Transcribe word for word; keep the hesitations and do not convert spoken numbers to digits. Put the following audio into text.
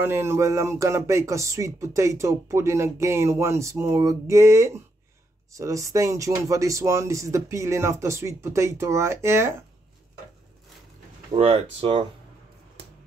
Morning. Well, I'm gonna bake a sweet potato pudding again, once more again. So let's stay in tune for this one. This is the peeling of the sweet potato right here. Right, so.